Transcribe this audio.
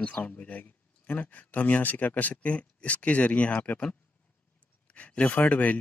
Found हो जाएगी, है ना। तो हम यहाँ से क्या कर सकते हैं, इसके ज़रिए यहाँ पे अपन रेफर्ड वैल्यू।